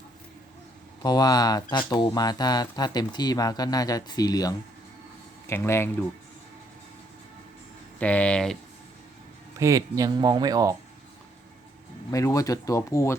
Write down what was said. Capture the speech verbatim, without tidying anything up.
เพราะว่าถ้าโตมาถ้าถ้าเต็มที่มาก็น่าจะสีเหลือง แข็งแรงอยู่ แต่เพศยังมองไม่ออก ไม่รู้ว่าจะตัวผู้